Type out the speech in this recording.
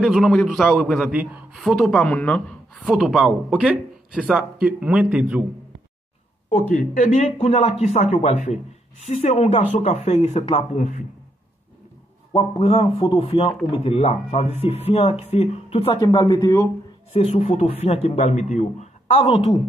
Te di w nan mwen te di w sa yo reprezante foto pa moun nan, foto pa w, ok? Se sa ke mwen te di w. Ok, ebyen, kounya la kisa ke w pral fè? Si se yon gason k ap fè resèt la pou yon fi, w ap pran foto fi an ou mete l la. Sa vle di se fi an, se tout sa ke m pral mete yo, se sou foto fi an ke m pral mete yo. Avan tou.